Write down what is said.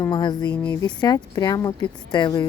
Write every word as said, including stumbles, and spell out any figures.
В магазині висять прямо під стелею.